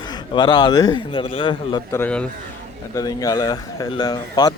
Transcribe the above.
வராது. இந்த இடத்துல லொத்தர்கள் மற்றது இங்கால எல்லாம்.